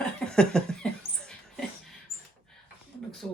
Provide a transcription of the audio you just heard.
Nagsuot.